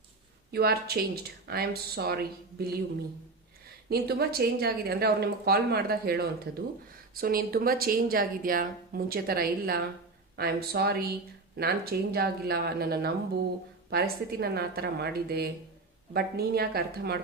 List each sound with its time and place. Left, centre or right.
0.5 s speech: right
3.8 s speech: right